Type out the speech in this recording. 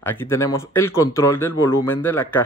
Aquí tenemos el control del volumen de la caja.